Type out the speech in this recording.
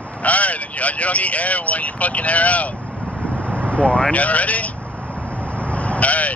Alright, you don't need air when you fucking air out. One. You guys ready? Alright.